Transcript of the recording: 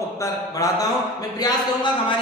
उत्तर बढ़ाता हूं। मैं प्रयास करूंगा हमारी।